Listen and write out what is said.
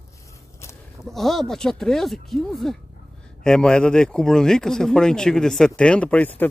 Ah, batia 13, 15. É moeda de Cubrunico, se for antigo de 70 para aí.